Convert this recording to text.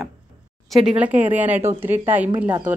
ചെടികളെ കെയർ ചെയ്യാനായിട്ട് ഒത്തിരി ടൈം ഇല്ലാത്തവർ.